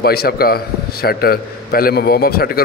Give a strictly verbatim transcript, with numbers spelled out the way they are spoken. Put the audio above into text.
Bicep का set पहले मैं warm up set करूँ।